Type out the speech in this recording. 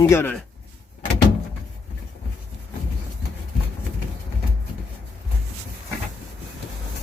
연결을.